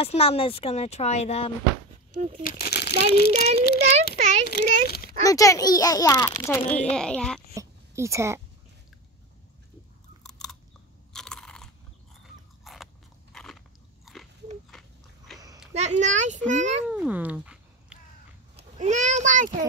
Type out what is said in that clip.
Nana's gonna try them. No, don't eat it yet. Don't eat it yet. Eat it. That nice, Nana? Mm. No, my turn.